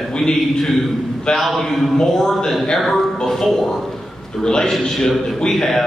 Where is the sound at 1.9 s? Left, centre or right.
Centre.